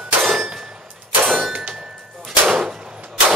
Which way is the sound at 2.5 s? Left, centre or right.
Right.